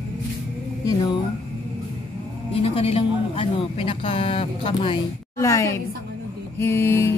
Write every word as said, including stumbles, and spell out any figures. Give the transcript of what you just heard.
You know, yun ang kanilang ano, pinakakamay. Live. He.